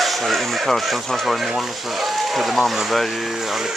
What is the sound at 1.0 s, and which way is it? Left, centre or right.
Speech, centre.